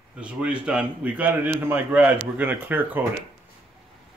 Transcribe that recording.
This is what he's done. We got it into my garage. We're going to clear coat it.